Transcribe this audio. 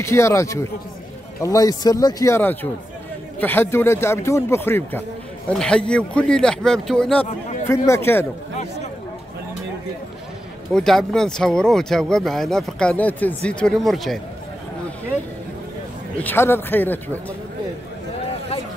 يا رجل، الله يسر لك يا رجل. في حد ولاد عبدون بخريبكة نحيي كل الأحباب تؤنا في المكان، ودعمنا نصوروه تا هو معنا في قناة الزيتون مرجان. شحال الخيرات بعد؟